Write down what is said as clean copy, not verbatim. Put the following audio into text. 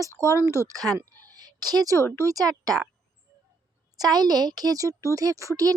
গরম দুধ খান। খেজুর 2-4টা, চাইলে খেজুর দুধে ফুটিয়ে।